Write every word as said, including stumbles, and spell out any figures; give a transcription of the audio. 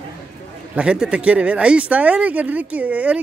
La gente te quiere ver. Ahí está Eric, Enrique, Eric.